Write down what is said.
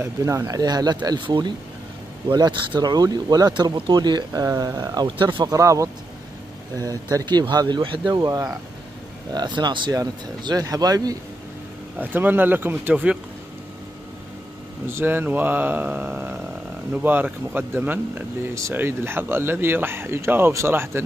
بناء عليها. لا تألفوا لي ولا تخترعوا لي ولا تربطوا لي أو ترفق رابط تركيب هذه الوحدة وأثناء صيانتها. زين حبايبي، أتمنى لكم التوفيق. زين، ونبارك مقدما لسعيد الحظ الذي راح يجاوب صراحة.